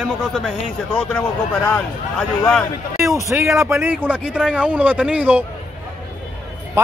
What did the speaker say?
Tenemos que emergencia, todos tenemos que cooperar, ayudar. Sigue la película, aquí traen a uno detenido.